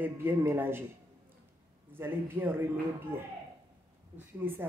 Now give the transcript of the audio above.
Bien mélanger. Vous allez bien remuer bien. Vous finissez.